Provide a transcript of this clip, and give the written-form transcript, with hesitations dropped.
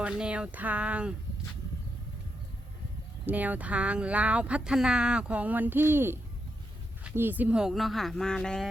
แนวทางลาวพัฒนาของวันที่ 26 เนาะค่ะ มาแล้